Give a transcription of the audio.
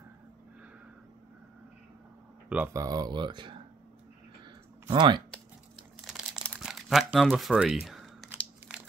Love that artwork. Right. Pack number 3.